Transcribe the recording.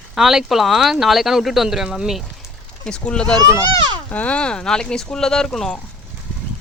நாளைக்கு போகலாம். நாளைக்கான விட்டுட்டு வந்துடுவேன் மம்மி. நீ ஸ்கூலில் தான் இருக்கணும். ஆ, நாளைக்கு நீ ஸ்கூலில் தான் இருக்கணும்.